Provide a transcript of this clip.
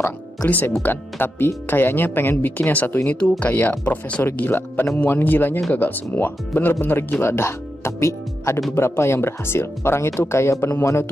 Orang. Klise bukan? Tapi kayaknya pengen bikin yang satu ini tuh kayak profesor gila. Penemuan gilanya gagal semua. Bener-bener gila dah. Tapi ada beberapa yang berhasil. Orang itu kayak penemuannya tuh.